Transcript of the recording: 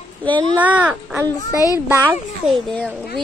வேணா அந்த side back side.